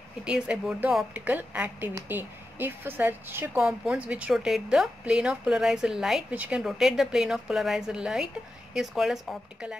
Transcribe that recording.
It is about the optical activity. If such compounds which rotate the plane of polarized light, which can rotate the plane of polarized light, is called as optical.